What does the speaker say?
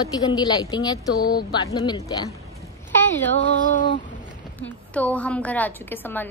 बहुत ही गंदी लाइटिंग है, तो बाद में मिलते हैं। हेलो, तो हम घर आ चुके सामान।